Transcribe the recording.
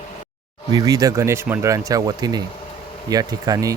विविध गणेश मंडळांच्या वतीने या ठिकाणी.